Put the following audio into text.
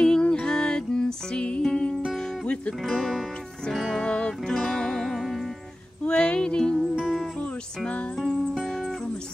Hide and seek with the ghosts of dawn, waiting for a smile from a